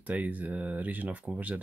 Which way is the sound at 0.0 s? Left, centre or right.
Centre.